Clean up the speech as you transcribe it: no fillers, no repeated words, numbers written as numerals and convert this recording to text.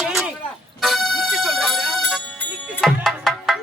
நிக்க சொல்றாரு, நிக்க சொல்றாரு.